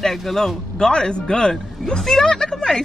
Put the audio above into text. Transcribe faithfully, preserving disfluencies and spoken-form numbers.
That glow. God is good. You see that? Look at my